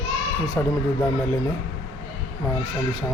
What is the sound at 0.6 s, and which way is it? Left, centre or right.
Speech, centre.